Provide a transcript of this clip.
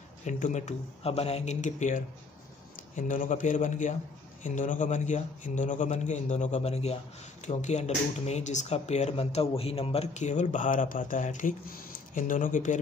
Into में 2। अब बनाएंगे इनके पेयर, इन दोनों का पेयर बन गया, इन दोनों का बन गया, इन दोनों का बन गया, इन दोनों का बन गया, क्योंकि अंडर रूट में जिसका पेयर बनता है वही नंबर केवल बाहर आ पाता है, ठीक। इन दोनों के पेयर।